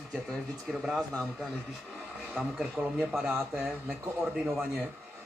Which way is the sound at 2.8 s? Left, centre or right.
Centre.